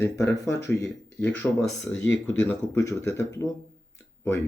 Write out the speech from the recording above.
Він перехвачує. Якщо у вас є куди накопичувати тепло, ой,